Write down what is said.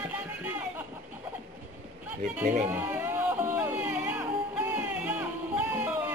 Sweet ni Maine.